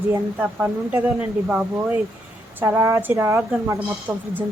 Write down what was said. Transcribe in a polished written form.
ఎంత పని ఉంటుందోనండి బాబోయ్, చాలా చిరాకు అనమాట మొత్తం ఫ్రిడ్జ్.